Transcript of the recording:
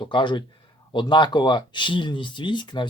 То кажуть, однакова щільність військ на